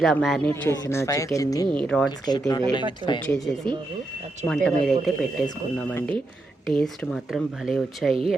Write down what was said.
ఇలా మ్యారినేట్ చేసిన చికెన్ని రాడ్స్కి అయితే చేసేసి మంట మీద అయితే పెట్టేసుకుందామండి. టేస్ట్ మాత్రం భలే వచ్చాయి.